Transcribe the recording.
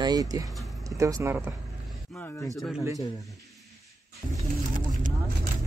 नाही, इथे तिथे बसणार आता. मागायचं भरलंय.